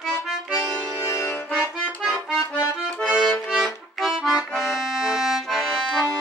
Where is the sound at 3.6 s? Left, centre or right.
Centre.